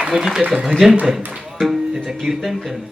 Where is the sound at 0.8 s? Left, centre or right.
Centre.